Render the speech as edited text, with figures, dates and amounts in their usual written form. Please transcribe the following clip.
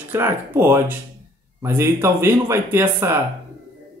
Craque? Pode. Mas ele talvez não vai ter essa.